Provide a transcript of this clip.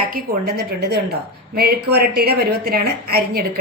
ആക്കി കൊണ്ടുവന്നിട്ടുണ്ട്. ഇത് കണ്ടോ, മെഴുക്ക് പുരട്ടിയുടെ പരുവത്തിനാണ് അരിഞ്ഞെടുക്കുന്നത്.